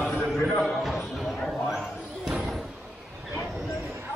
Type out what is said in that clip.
Til den vinder.